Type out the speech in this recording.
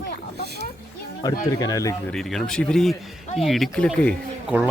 അടുത്തൊരു കനാലിലേക്ക് കയറിയിരിക്കുകയാണ്. പക്ഷേ ഇവർ ഈ ഇടുക്കിലൊക്കെ കൊള്ളാം.